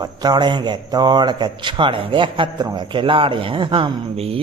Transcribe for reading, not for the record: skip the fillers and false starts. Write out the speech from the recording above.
तोड़ेंगे, तोड़ के छोड़ेंगे, खतरों के खिलाड़ी हैं हम भी।